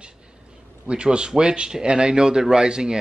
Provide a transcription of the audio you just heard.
which was switched, and I know the rising